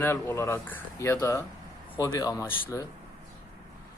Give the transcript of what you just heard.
Olarak ya da hobi amaçlı.